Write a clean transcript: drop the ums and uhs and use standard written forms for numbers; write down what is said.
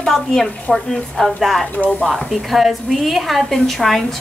About the importance of that robot, because we have been trying